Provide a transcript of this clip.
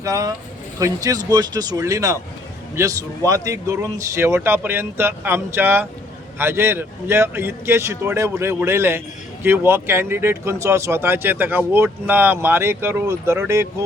खंयचीच गोश्ट सोडली ना, म्हणजे सुरवातीक धरून शेवटा पर्यंत आमच्या हाजेर म्हणजे इतके शितोडे उडयले की हो कॅन्डिडेट खंयचो, स्वताचे ताका वोट ना, मारे करू, दरोडेखोर.